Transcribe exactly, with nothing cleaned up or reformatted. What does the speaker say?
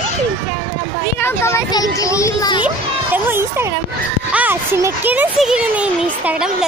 Mira cómo es el clima. Sí, tengo Instagram. Ah, si me quieren seguir en mi Instagram, lo